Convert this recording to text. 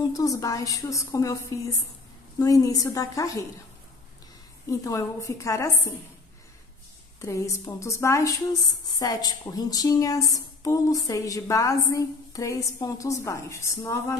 Pontos baixos, como eu fiz no início da carreira. Então, eu vou ficar assim: 3 pontos baixos, 7 correntinhas, pulo 6 de base, 3 pontos baixos. Novamente.